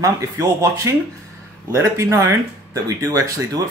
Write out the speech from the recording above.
Mum, if you're watching, let it be known that we do actually do it.